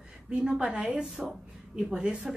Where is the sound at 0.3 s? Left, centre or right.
Centre.